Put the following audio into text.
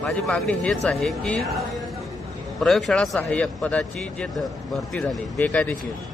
माझी मागणी हेच आहे की प्रयोगशाळा सहाय्यक पदाची जे भरती झाली बेकायदेशीर.